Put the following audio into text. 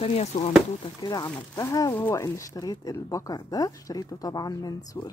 تانية صغنطوطة كده عملتها، وهو ان اشتريت البكر ده، اشتريته طبعا من سوق.